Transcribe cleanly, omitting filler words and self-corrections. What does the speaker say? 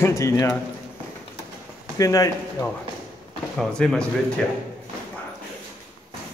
问题尔，变来哦，哦，这嘛是欲拆。